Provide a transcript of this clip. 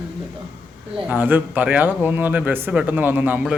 കേട്ടോ, അല്ലേ? അത് പറയാതെ പോകുന്ന പറഞ്ഞാൽ ബസ് പെട്ടെന്ന് വന്നു. നമ്മൾ.